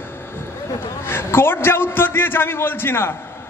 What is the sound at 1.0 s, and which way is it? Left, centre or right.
A man's voice, left.